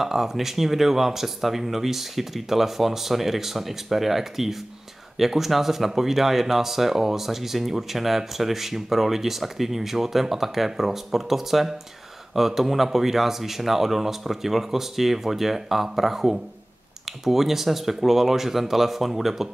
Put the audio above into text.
A v dnešním videu vám představím nový chytrý telefon Sony Ericsson Xperia Active. Jak už název napovídá, jedná se o zařízení určené především pro lidi s aktivním životem a také pro sportovce. Tomu napovídá zvýšená odolnost proti vlhkosti, vodě a prachu. Původně se spekulovalo, že ten telefon bude